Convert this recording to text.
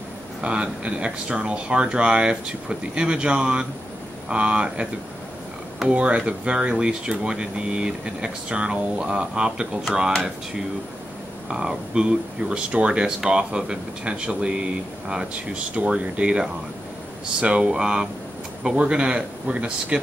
An external hard drive to put the image on, or at the very least you're going to need an external optical drive to boot your restore disk off of and potentially to store your data on. So, but we're gonna skip.